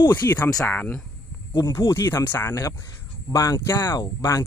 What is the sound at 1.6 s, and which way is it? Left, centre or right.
Speech, left.